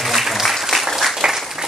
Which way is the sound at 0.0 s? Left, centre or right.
Centre.